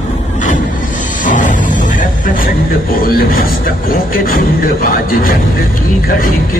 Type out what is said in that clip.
है प्रचंड बोल मस्तकों के झुंड, आज जंग की घड़ी।